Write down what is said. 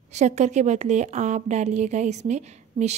शक्कर के बदले आप डालिएगा इसमें।